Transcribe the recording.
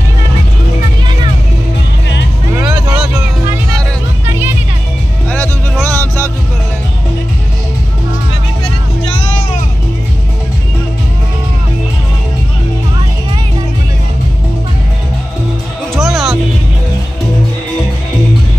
थोड़ा अरे तुम तो थोड़ा, हम सब जूम कर लेंगे। तुम छोड़ो ना हाथ।